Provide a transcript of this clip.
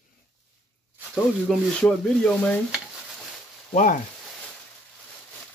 Told you it's gonna be a short video, man. Why?